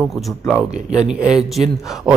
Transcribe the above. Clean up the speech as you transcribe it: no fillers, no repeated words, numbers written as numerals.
को झुटलाओगे। यानी ए जिन और।